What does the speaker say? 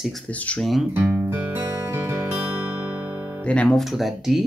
Sixth string. Then I move to the D.